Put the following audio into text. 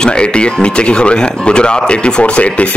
88 नीचे की खबरें हैं। गुजरात 84 से 86।